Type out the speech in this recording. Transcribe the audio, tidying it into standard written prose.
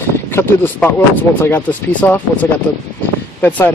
Cut through the spot welds once I got this piece off, once I got the bedside.